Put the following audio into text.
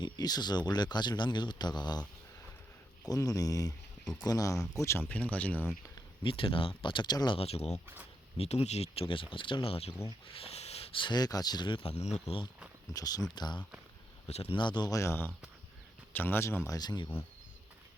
있어서 원래 가지를 남겨뒀다가 꽃눈이 없거나 꽃이 안 피는 가지는 밑에다 바짝 잘라 가지고 밑둥지 쪽에서 바짝 잘라 가지고 새 가지를 받는 것도 좋습니다. 어차피 놔둬봐야 장가지만 많이 생기고.